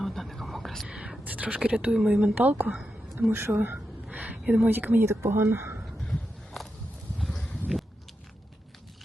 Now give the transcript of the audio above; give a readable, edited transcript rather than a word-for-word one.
Одна така мокра. Це трошки рятує мою менталку, тому що я думаю, тільки мені так погано.